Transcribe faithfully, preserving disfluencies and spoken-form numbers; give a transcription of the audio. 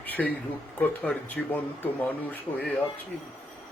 সেই রূপকথার জীবন্ত মানুষ হয়ে আছি।